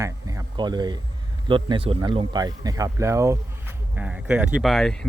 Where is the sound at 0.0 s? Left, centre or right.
Centre.